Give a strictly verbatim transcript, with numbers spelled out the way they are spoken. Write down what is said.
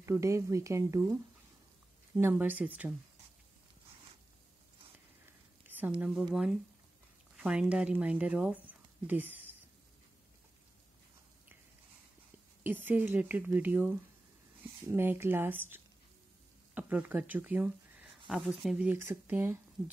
Today we can do number system. Sum number one, find the remainder of this. इससे related video मैं एक last upload कर चुकी हूँ, आप उसमें भी देख सकते हैं।